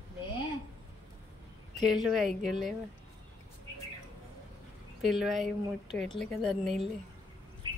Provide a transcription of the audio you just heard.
લે. પેલું આવી ગયું લેવા. પેલું આવ્યું મોટું એટલે કદાચ નહીં લે.